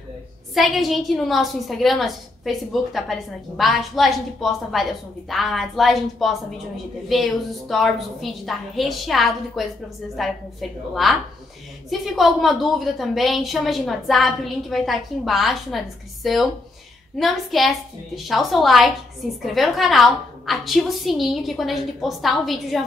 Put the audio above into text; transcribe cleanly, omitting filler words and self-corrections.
Segue a gente no nosso Instagram, nosso Facebook tá aparecendo aqui embaixo. Lá a gente posta várias novidades, lá a gente posta vídeo no IGTV, os stories, o feed tá recheado de coisas pra vocês estarem conferindo lá. Se ficou alguma dúvida também, chama a gente no WhatsApp, o link vai estar aqui embaixo na descrição. Não esquece de deixar o seu like, se inscrever no canal, ativa o sininho que quando a gente postar um vídeo já